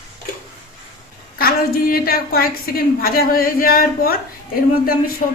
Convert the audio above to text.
কালো জিরেটা কয়েক সেকেন্ড ভাজা হয়ে যাওয়ার পর এর মধ্যে আমি সব